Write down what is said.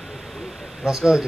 Рассказывать.